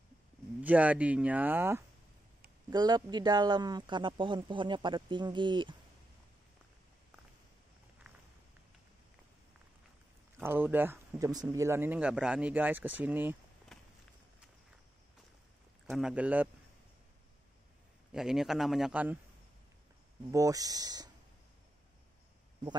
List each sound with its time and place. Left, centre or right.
0.6 s speech: centre
10.4 s speech: centre
13.7 s walk: centre
15.9 s a man's voice: centre
18.1 s a man's voice: centre
20.2 s speech: centre